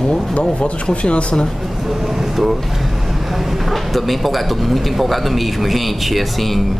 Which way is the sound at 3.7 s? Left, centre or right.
Centre.